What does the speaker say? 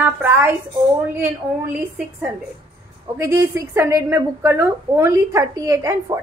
Price only and only 600। Okay ji, 600 में book कर लो, only 38 and 40।